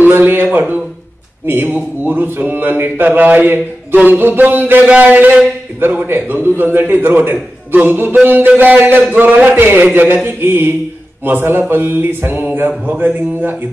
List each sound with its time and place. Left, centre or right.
0.0 s speech: right